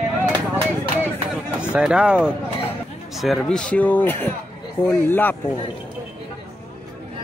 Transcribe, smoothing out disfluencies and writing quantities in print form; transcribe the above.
Side out. Servisyo Kulapo.